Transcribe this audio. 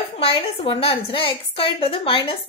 Minus ஒன்னா இருந்துச்சுன்னா X ஸ்கொயர்ன்றது minus.